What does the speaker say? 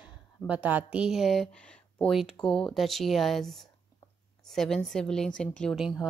बताती है पोइट को that she has seven siblings including her.